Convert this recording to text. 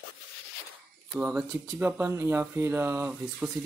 तो अगर चिपचिपापन या फिर विस्कोसिटी।